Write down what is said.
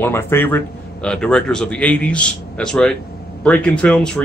One of my favorite directors of the 80s. That's right. Breaking films for